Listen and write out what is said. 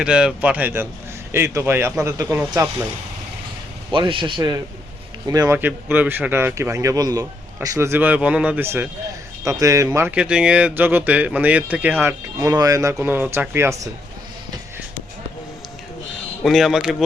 এটা পাঠাই দেন। এই তো ভাই, আপনাদের তো কোনো চাপ নাই। পরে শেষে উনি আমাকে পুরো বিষয়টা আর কি ভাঙ্গে বললো। আসলে যেভাবে বর্ণনা দিছে তাতে মার্কেটিংয়ের জগতে মানে এর থেকে হার্ড মনে হয় না কোনো চাকরি আছে। উনি আমাকে।